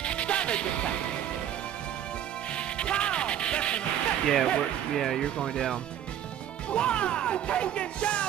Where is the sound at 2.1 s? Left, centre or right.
Left.